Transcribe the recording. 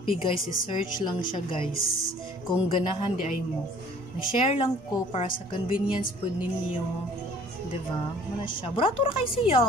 Guys, i-search lang siya, guys. Kung ganahan di ay mo. Na-share lang ko para sa convenience pod ninyo. Diba? Muna siya. Burato ra kay siya.